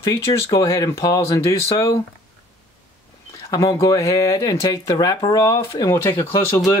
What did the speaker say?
Features, go ahead and pause and do so. I'm going to go ahead and take the wrapper off and we'll take a closer look.